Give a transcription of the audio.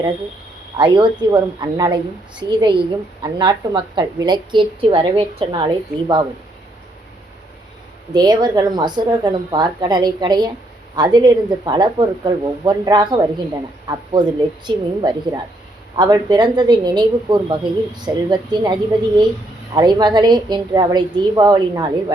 பிறகு அயோத்தி வரும் அண்ணலையும் சீதையையும் அந்நாட்டு மக்கள் விளக்கேற்றி வரவேற்ற நாளே தீபாவளி. தேவர்களும் அசுரர்களும் பாற்கடலை கடைய அதிலிருந்து பல பொருட்கள் ஒவ்வொன்றாக வருகின்றன. அப்போது லட்சுமியும் வருகிறாள். அவள் பிறந்ததை நினைவு கூறும் வகையில் செல்வத்தின் அதிபதியே, அலைமகளே என்று அவளை தீபாவளி நாளில்.